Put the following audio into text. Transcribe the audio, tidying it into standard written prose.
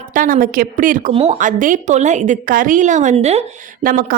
நமக்கு எப்படி இருக்குமோ அதே போல் இது கறியில் வந்து நம்ம.